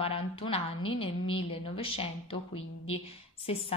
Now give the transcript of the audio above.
41 anni nel 1900, quindi 60.